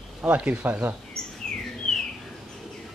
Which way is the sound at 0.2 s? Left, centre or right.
Right.